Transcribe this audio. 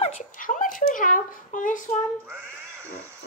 How much we have on this one?